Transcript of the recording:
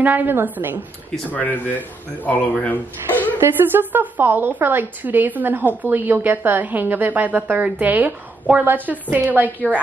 You're not even listening. He squirted it all over him. This is just a follow for like 2 days, and then hopefully you'll get the hang of it by the third day. Or let's just say like you're